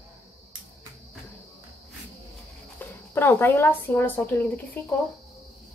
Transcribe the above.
Pronto, aí o lacinho, olha só que lindo que ficou.